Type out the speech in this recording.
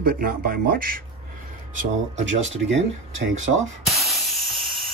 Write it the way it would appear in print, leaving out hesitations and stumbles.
But not by much. So I'll adjust it again, tanks off.